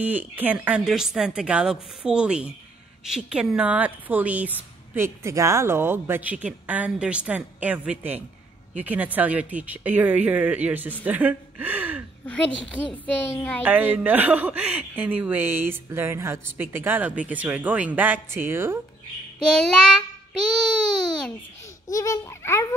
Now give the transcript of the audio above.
Can understand Tagalog fully. She cannot fully speak Tagalog, but she can understand everything. You cannot tell your teacher, your sister. What do you keep saying? I know. Anyways, learn how to speak Tagalog because we're going back to Philippines. Even I.